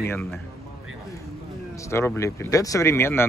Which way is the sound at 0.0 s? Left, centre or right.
Centre.